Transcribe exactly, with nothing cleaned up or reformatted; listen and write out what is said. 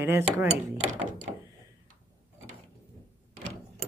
That's crazy.